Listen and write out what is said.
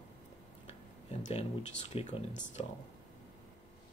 And then we just click on install.